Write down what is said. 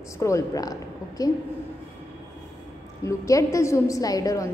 Scroll bar. Okay. Look at the zoom slider on.